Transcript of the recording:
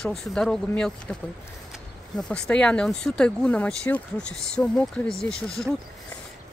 Шел всю дорогу мелкий такой. Но постоянный. Он всю тайгу намочил. Короче, все мокро везде, еще жрут.